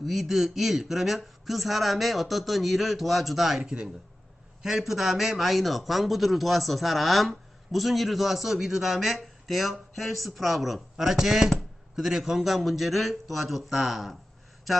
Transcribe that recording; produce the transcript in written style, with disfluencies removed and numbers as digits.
With 일. 그러면 그 사람의 어떻던 일을 도와주다 이렇게 된 거야. Help 다음에 miner, 광부들을 도왔어. 사람. 무슨 일을 도왔어? With 다음에 their health problem. 알았지? 그들의 건강 문제를 도와줬다. 자.